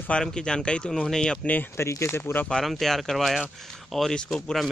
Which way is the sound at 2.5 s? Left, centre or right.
Centre.